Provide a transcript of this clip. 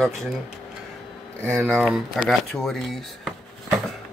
And I got two of these.